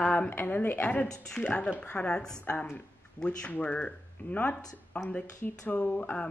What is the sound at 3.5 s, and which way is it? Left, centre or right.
Speech, left.